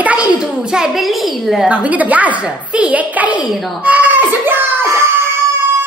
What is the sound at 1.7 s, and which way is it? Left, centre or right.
A child's voice, centre.